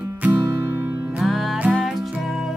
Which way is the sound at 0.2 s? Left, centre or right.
Right.